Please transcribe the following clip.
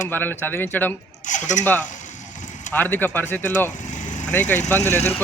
వాళ్ళని చదివించడం, కుటుంబ ఆర్థిక పరిస్థితుల్లో అనేక ఇబ్బందులు ఎదుర్కొ.